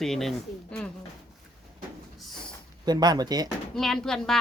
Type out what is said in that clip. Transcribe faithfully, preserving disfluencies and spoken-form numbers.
สี่หนึ่ง อืม เพื่อนบ้านป่ะเจ๊ แม่นเพื่อนบ้าน